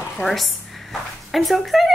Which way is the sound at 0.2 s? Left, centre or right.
Centre.